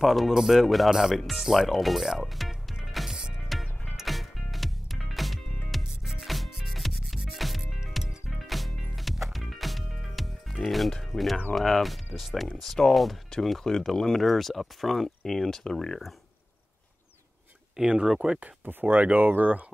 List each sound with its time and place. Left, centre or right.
0.0 s speech: centre
1.8 s music: centre
6.2 s rub: centre
7.3 s music: centre
11.5 s speech: centre
17.8 s speech: right
18.7 s speech: right